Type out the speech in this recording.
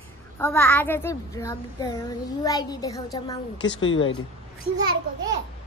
अब आज चाहिँ भ्लग युआइडी देखाउँछ माउनु। कसको युआइडी? फ्री फायरको के।